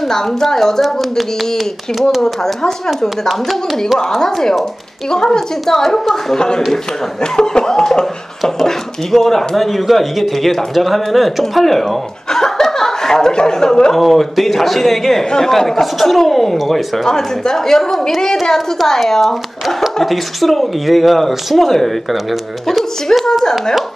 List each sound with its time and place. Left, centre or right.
0.0 s speech: centre
5.1 s speech: centre
6.3 s speech: centre
13.9 s speech: centre